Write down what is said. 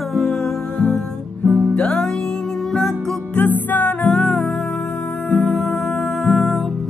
Tak ingin aku ke sana.